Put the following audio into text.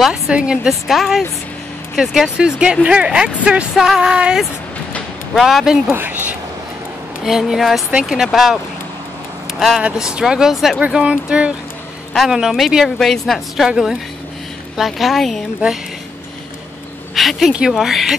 Blessing in disguise, because guess who's getting her exercise? Robin Bush. And you know, I was thinking about the struggles that we're going through. I don't know, maybe everybody's not struggling like I am, but I think you are. I